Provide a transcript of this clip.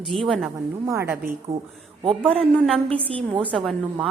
ಜೀವನವನ್ನು ಮಾಡಬೇಕು. ಒಬ್ಬರನ್ನು ನಂಬಿಸಿ ಮೋಸವನ್ನು.